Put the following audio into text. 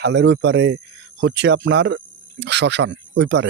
খালের ওই পারে হচ্ছে আপনার শ্মশান, ওই পারে।